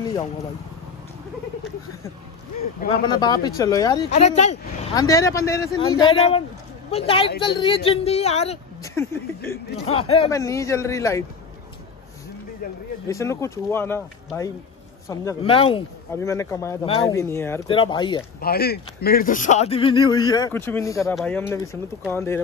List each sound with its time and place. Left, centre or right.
3.2 s speech: centre
8.9 s speech: centre
13.1 s speech: centre
18.4 s speech: left; by 22.4 s centre